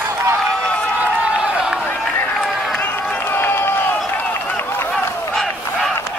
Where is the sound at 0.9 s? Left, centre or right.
Centre.